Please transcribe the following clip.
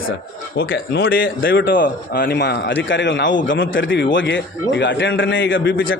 Sir, okay, ನೋಡಿ, ದಯವಿಟ್ಟು ನಿಮ್ಮ ಅಧಿಕಾರಿಗಳು ನಾವು ಗಮನಕ್ಕೆ ತರ್ತೀವಿ ಹೋಗಿ. ಈಗ ಅಟೆಂಡ್ರನ್ನೇ ಈಗ BP check.